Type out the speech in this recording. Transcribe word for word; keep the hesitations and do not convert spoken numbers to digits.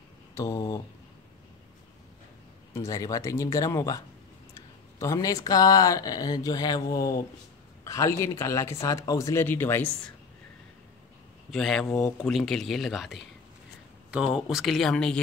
तो ज़ाहिर बात है इंजन गर्म होगा। तो हमने इसका जो है वो हल ये निकाला के साथ ऑक्सिलरी डिवाइस जो है वो कूलिंग के लिए लगा दें। तो उसके लिए हमने ये।